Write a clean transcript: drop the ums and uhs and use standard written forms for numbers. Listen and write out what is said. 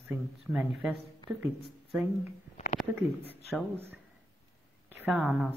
Signes. Tu manifestes tous les petits signes, toutes les petites choses qui font en